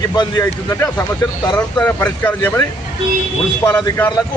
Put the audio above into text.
ఇబ్బంది అవుతుందంటే ఆ సమస్యను త్వరగా పరిష్కారం చేయమని మున్సిపల్ అధికారులకు.